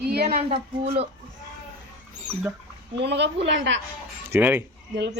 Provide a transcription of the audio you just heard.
ఇయ్యనంట పూలు, మునగ పూలు అంట. తినరి.